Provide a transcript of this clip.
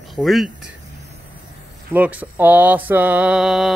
Complete. Looks awesome.